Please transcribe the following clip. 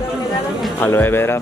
Aloe vera.